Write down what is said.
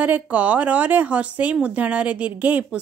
କ, ରରେ ହର୍ଷେଇ, ମୂର୍ଦ୍ଧନ୍ୟରେ ଦୀର୍ଘେଇ।